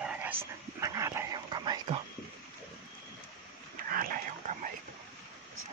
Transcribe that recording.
Kaya guys, nangalay yung kamay ko. Nangalay yung kamay ko.